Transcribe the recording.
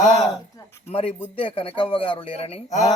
మరి బుద్ధే కనకవ్వ గారు లేరని.